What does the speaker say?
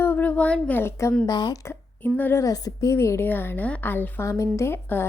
Everyone, welcome back. ഇന്നൊരു recipe video ആണ്. അൽഫാമിന്റെ.